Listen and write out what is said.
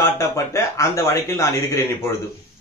சாட்டப்பட்ட அந்த வழக்கில் நான் இருக்கிறேன் இப்பொழுது.